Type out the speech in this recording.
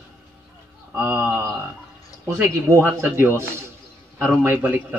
Unsay gibuhat sa Dios aron may balik ta.